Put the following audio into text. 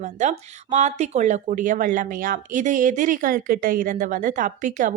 வந்து மாற்றி கொள்ளக்கூடிய வல்லமையாம். இது எதிரிகள் கிட்ட இருந்து வந்து தப்பிக்கவும்.